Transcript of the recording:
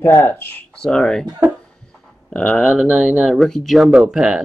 Patch. Sorry. Out of 99, rookie jumbo patch.